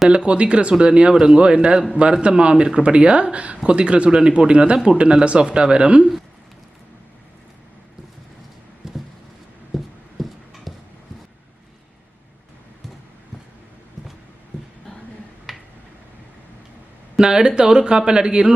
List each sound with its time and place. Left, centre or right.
0.1 s speech: right
8.8 s a sound: centre
15.5 s tick-tock: centre
17.2 s speech: centre